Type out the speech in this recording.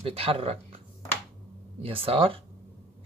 بيتحرك يسار.